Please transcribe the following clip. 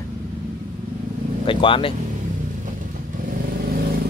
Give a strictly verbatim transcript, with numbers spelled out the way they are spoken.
Cảnh quan đây.